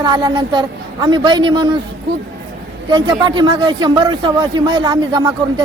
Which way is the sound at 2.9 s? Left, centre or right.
Centre.